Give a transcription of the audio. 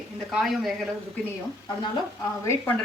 இந்த காயும் வேகலை, சுக்கினியும். அதனால வெயிட் பண்ணுற.